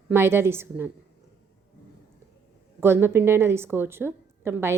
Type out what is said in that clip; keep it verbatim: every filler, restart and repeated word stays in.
మైదా తీసుకున్నాను. గోధుమ పిండి అయినా తీసుకోవచ్చు.